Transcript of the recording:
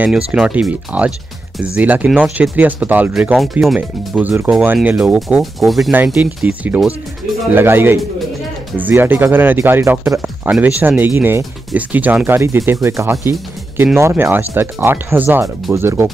News Kinnaur TV. आज जिला किन्नौर क्षेत्रीय अस्पताल रिकांगपिओ में बुजुर्गों व अन्य लोगों को कोविड-19 की तीसरी डोज लगाई गई। जिला टीकाकरण अधिकारी डॉक्टर अन्वेषा नेगी ने इसकी जानकारी देते हुए कहा कि किन्नौर में आज तक 8000 बुजुर्गों।